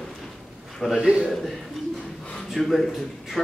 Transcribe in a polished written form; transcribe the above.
But I did. Too late to turn.